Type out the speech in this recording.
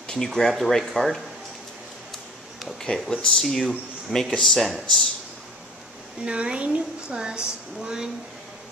Can you grab the right card? Okay, let's see you make a sentence. 9 plus 1.